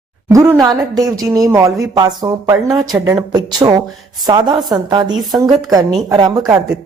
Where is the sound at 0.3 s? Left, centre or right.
Centre.